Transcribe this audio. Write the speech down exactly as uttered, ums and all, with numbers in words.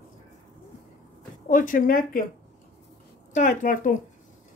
Очень мягкий, тает во рту.